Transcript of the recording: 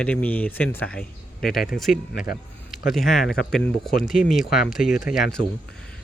ได้มีเส้นสายใด ๆ ทั้งสิ้นนะครับ ข้อที่5นะครับเป็นบุคคลที่มีความทะเยอทะยานสูง